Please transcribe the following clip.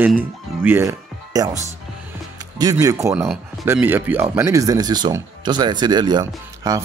Anywhere else. Give me a call now. Let me help you out. My name is Dennis Isong. Just like I said earlier, I have